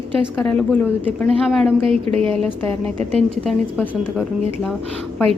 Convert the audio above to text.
Choice करायला बोलवत होते, पण ह्या मॅडम काही इकडे यायलाच तयार नाही, तर त्यांची त्यांनीच पसंत करून घेतला व्हाईट.